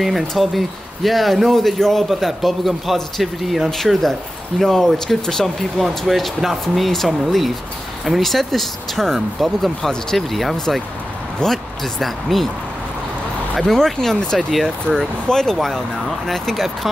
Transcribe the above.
And told me, yeah, I know that you're all about that bubblegum positivity, and I'm sure that, you know, it's good for some people on Twitch, but not for me, so I'm gonna leave. And when he said this term, bubblegum positivity, I was like, what does that mean? I've been working on this idea for quite a while now, and I think I've come